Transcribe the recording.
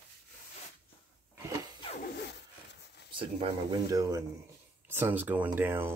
Sitting by my window and sun's going down.